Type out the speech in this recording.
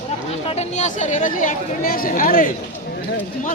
নিয়ে আসে আর এরা যে এক করে নিয়ে আসে। আরে।